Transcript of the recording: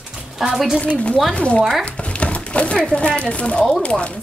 We just need one more. Those are kind of some old ones.